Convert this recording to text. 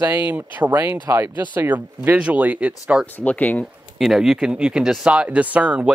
Same terrain type, just so you're visually, it starts looking, you know, you can discern what